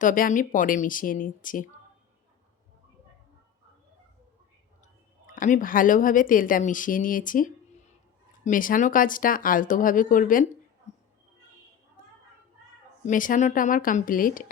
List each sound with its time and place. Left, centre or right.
0.0 s a woman's voice: left
5.2 s a woman's voice: left
10.9 s a sound: left
13.1 s a woman's voice: left